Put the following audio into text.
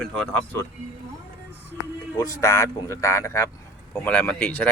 เป็นตัวท็อปสุด push start ปุ่มสตาร์ทนะครับพวงมาลัย multi ใช้ได้.